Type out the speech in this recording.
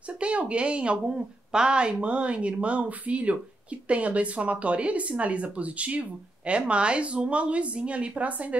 Você tem alguém, algum pai, mãe, irmão, filho que tenha doença inflamatória e ele sinaliza positivo, é mais uma luzinha ali para acender.